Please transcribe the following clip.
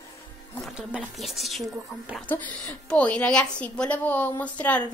Ho comprato una bella PS5, ho comprato. Poi ragazzi, volevo mostrarvi.